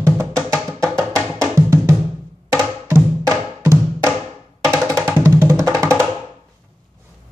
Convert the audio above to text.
(no speech)